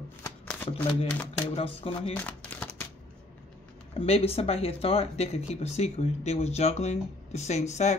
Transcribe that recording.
Something like that. Okay, what else is going on here? Maybe somebody here thought they could keep a secret. They was juggling the same sack.